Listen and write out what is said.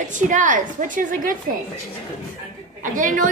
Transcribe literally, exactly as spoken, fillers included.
She does, which is a good thing. I didn't know.